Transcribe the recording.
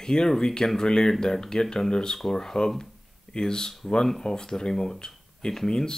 Here we can relate that get underscore hub is one of the remote. It means